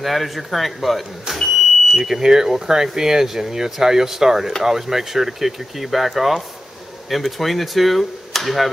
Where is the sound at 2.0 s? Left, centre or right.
Centre.